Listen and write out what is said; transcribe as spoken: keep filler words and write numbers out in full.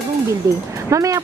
Bagong building. Mamaya.